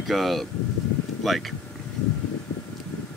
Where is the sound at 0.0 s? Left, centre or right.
Centre.